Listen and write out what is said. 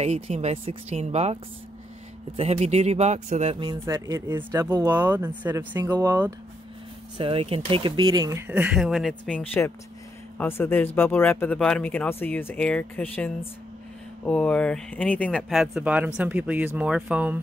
18 by 16 box. It's a heavy duty box, so that means that it is double walled instead of single walled, so it can take a beating when it's being shipped. Also, there's bubble wrap at the bottom. You can also use air cushions or anything that pads the bottom. Some people use more foam.